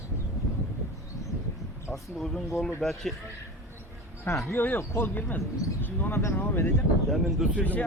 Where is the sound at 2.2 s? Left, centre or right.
Centre.